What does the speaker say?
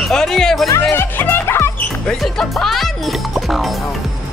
เออนี่ไงพอดีเลย เฮ้ย กลับบ้าน